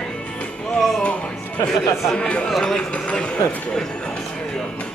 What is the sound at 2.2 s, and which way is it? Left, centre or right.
Speech, left.